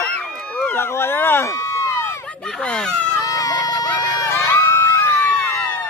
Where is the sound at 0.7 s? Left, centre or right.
Left.